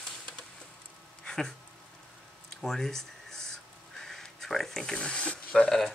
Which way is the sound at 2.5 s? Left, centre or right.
Centre.